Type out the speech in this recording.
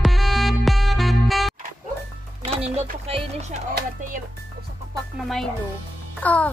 Na nindot pa kayo ni siya oh, natay usa ka pack na Milo. Oh.